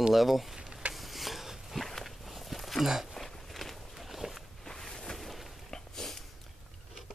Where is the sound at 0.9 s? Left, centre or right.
Centre.